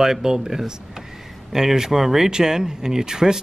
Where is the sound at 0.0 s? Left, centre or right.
Centre.